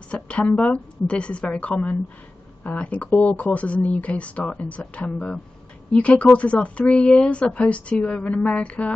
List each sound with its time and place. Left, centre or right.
0.1 s speech: centre